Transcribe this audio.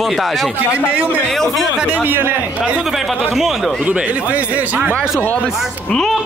Vantagem. É meio meio, eu vi na academia, né? Tá tudo bem pra todo mundo? Tudo bem. Ele fez regime. Márcio Robles. Lucas.